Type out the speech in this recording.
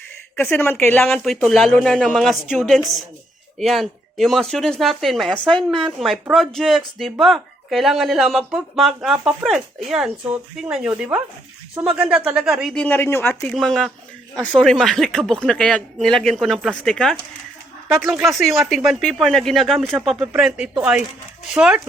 Kasi naman kailangan po ito lalo na ng mga students. Yan. Yung mga students natin, may assignment, may projects, di ba? Kailangan nila magpa-print. Ayan. So, tingnan nyo, di ba? So, maganda talaga. Ready na rin yung ating mga, sorry, maalikabok na kaya nilagyan ko ng plastic, ha? Tatlong klase yung ating bond paper na ginagamit sa papiprint. Ito ay short,